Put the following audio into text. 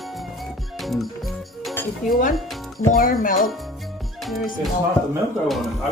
If you want more milk, here is milk. It's not the milk I wanted. I